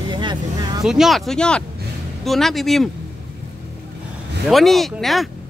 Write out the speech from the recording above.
55 สุดยอด สุดยอด ดูดน้ำอิ่มๆ วันนี้นะ